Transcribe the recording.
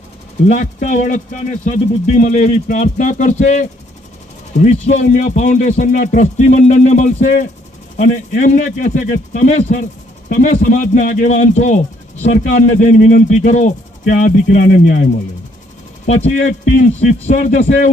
લાગતા વળગતાને સદબુદ્ધિ મળે એવી પ્રાર્થના કરશે. વિશ્વ ઉમિયા ફાઉન્ડેશનના ટ્રસ્ટી મંડળને મળશે અને એમને કહેશે કે તમે સમાજના આગેવાન છો, સરકારને જઈને વિનંતી કરો કે આ દીકરાને ન્યાય મળે. પછી એક ટીમ સિદ્ધસર જશે.